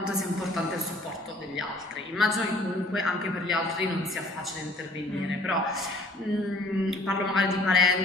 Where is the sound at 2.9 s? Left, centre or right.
Centre.